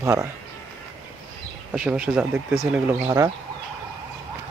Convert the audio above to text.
ভাড়া। আশেপাশে যা দেখতেছেন এগুলো ভাড়া।